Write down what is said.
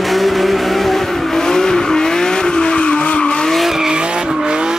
(no speech)